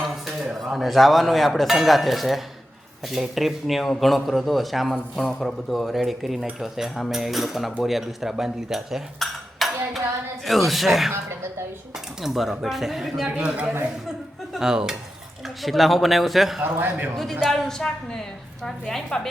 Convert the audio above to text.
અને જવાનું આપણે સંગાથે છે, એટલે ટ્રીપને ઘણો ખરો તો સામાન ઘણો ખરો બધો રેડી કરી નાખ્યો છે. સામે એ લોકોના બોરિયા બિસ્તરા બાંધી લીધા છે. ત્યાં જવાના છે. એવું છે. આપણે બતાવીશું. બરોબર છે. હવ શીતલા, શું બનાવ્યું છે? દૂધી દાળનું શાક ને ભાખરી. આઈપા.